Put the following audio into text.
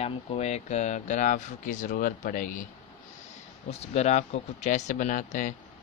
हमको एक ग्राफ की ज़रूरत पड़ेगी। उस ग्राफ को कुछ ऐसे बनाते हैं।